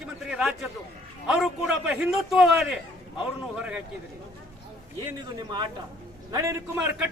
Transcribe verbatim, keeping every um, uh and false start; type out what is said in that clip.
ಮುಖ್ಯಮಂತ್ರಿ ರಾಜ್ಯದ್ದು, ಅವರು ಕೂಡ ಒಬ್ಬ ಹಿಂದುತ್ವವಾದಿ, ಅವ್ರನ್ನು ಹೊರಗೆ ಹಾಕಿದ್ರಿ. ಏನಿದು ನಿಮ್ಮ ಆಟ? ನಳಿನ್ ಕುಮಾರ್.